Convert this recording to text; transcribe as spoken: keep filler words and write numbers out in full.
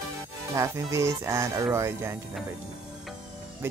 Laughing face and a royal giant ability.